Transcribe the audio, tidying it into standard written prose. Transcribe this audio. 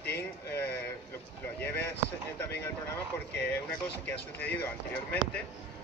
Lo lleves también al programa porque es una cosa que ha sucedido anteriormente.